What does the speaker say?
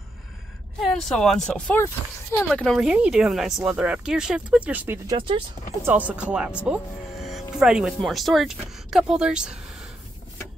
And so on and so forth. And looking over here, you do have a nice leather-wrapped gear shift with your speed adjusters. It's also collapsible, providing with more storage, cup holders.